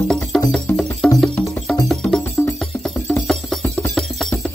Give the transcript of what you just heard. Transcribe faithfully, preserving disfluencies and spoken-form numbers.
(no speech)